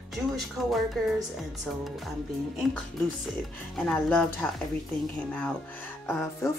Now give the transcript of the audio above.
Jewish coworkers, and so I'm being inclusive, and I loved how everything came out. Feel